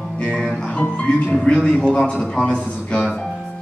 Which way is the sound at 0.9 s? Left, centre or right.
Left.